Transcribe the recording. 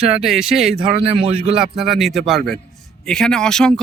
হাটে এসে এই ধরনের মোষগুলো আপনারা নিতে পারবেন। এখানে অসংখ্য।